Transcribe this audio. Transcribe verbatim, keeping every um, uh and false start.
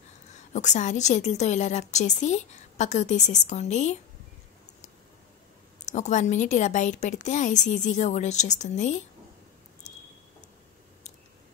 ఒకసారి చేతులతో ఇలా రబ్ చేసి పక్కకు తీసేసుకోండి. ఒక వన్ మినిట్ ఇలా బయట పెడితే ఐస్ ఈజీగా ఊడొచ్చేస్తుంది.